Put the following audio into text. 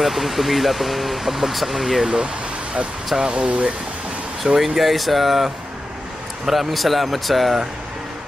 Na itong tumila tong pagbagsak ng yelo at saka ko uwi. So ayun guys, maraming salamat sa